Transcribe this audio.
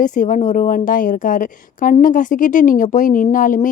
சிவன் ஒருவன் தான் இருக்காரு. கண்ணை கசக்கிட்டு நீங்கள் போய் நின்னாலுமே.